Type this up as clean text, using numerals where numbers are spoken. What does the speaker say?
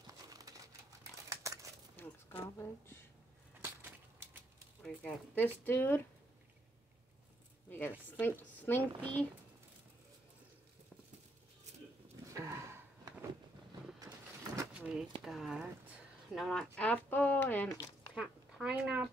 That's garbage. We got this dude. We got Slinky. We got no apple and pineapple.